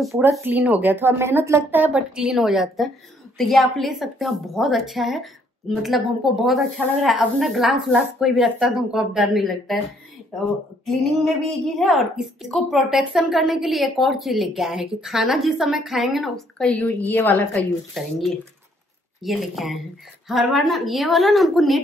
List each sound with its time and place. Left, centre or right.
0.0 s a woman's voice: centre
10.9 s a woman's voice: centre
19.2 s a woman's voice: centre